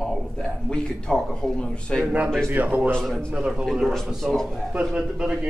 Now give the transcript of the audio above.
All of that. And we could talk a whole nother segment on just And that may be a whole endorsements, another whole other episode. endorsements and all that. But again.